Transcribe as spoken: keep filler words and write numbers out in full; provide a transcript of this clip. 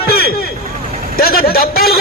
తెగ డబ్బాలు.